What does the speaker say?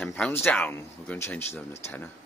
£10 down. We're going to change to a tenner.